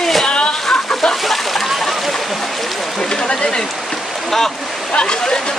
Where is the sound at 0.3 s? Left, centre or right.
Left.